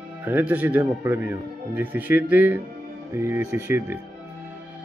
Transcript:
En este sí tenemos premio. 17 y 17.